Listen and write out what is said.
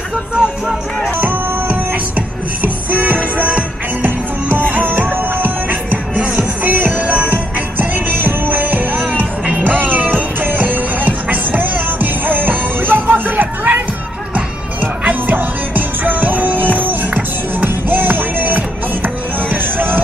We gonna go to the left, ready?